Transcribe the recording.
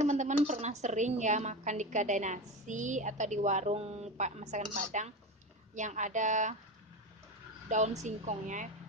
Teman-teman pernah sering ya makan di kedai nasi atau di warung masakan Padang yang ada daun singkongnya.